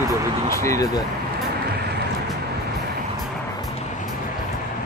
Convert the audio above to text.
Genişliğiyle de.